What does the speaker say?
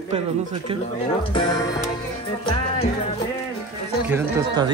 Pero no sé qué. ¿Quieren tostaditas?